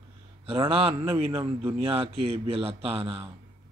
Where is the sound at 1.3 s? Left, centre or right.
Centre.